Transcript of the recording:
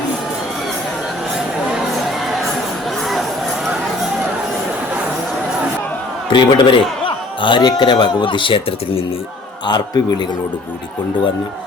പ്രിയപ്പെട്ടവരെ, ആര്യക്കര ഭഗവതി ക്ഷേത്രത്തിൽ നിന്ന് ആർപ്പ് വിളികളോടുകൂടി കൊണ്ടുവന്ന